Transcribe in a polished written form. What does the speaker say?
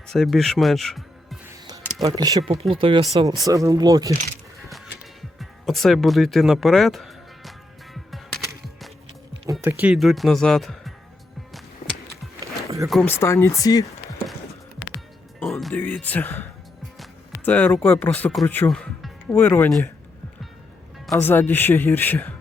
Це більш-менш. Так, і ще поплутав я сайлентблоки. Оцей буде йти наперед. Такі йдуть назад. В якому стані ці? О, дивіться. Це я рукою просто кручу. Вирвані. А ззаді ще гірше.